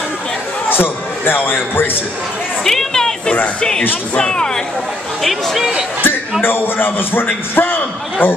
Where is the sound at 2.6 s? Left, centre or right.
Centre.